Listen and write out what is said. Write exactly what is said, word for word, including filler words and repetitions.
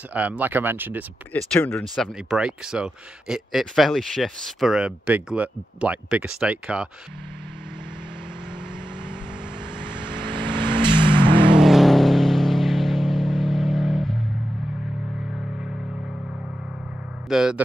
Um, like I mentioned, it's, it's two hundred and seventy brake, so it, it fairly shifts for a big, like big estate car. The, the